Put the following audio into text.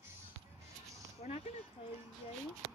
We're not gonna tell you, Yeti.